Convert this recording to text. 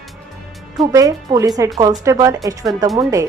Thube, police head constable Yashwant Munde.